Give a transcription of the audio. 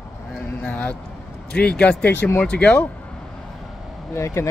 And 3 gas station more to go. I can.